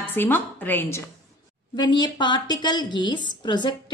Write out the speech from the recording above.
Maximum range. When a particle is projected